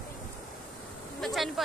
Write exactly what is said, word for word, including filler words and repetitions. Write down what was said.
చనిపో.